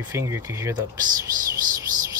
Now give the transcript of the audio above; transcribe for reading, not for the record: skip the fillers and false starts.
Your finger, you can hear the pss, pss, pss, pss.